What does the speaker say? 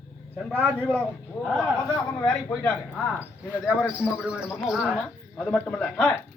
சென்றார் தீபலோகம். அவங்க வேலைக்கு போயிட்டாங்க. இந்த தேவரை சும்மா விட வேணுமா? சும்மா விடுவோமா? அது மட்டுமல்ல.